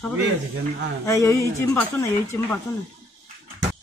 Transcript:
差不多。哎，有1斤8重了，有1斤8重了。